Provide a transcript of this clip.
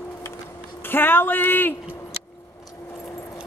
Callie!